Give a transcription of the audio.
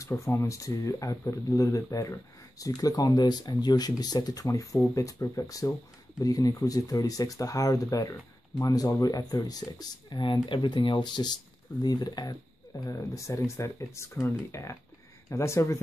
Performance to output a little bit better. So you click on this and yours should be set to 24 bits per pixel, but you can increase it to 36. The higher the better. Mine is already at 36, and everything else just leave it at the settings that it's currently at. Now that's everything.